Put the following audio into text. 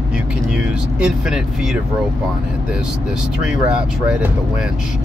You can use infinite feet of rope on it. There's three wraps right at the winch.